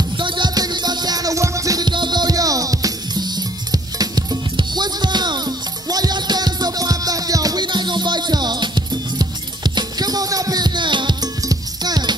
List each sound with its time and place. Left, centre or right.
0.2 s music: right
0.6 s music: right
1.9 s music: right
7.6 s music: right
11.4 s music: right